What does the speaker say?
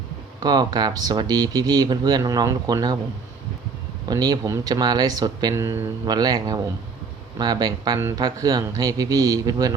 ก็กราบสวัสดีพี่ๆเพื่อนๆน้องๆทุกคนนะครับผม วันนี้ผมจะมาไลฟ์สดเป็นวันแรกนะครับผม มาแบ่งปันพระเครื่องให้พี่ๆเพื่อนๆ